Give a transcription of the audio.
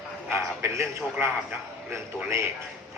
เป็นเรื่องโชคลาภเนาะเรื่องตัวเลข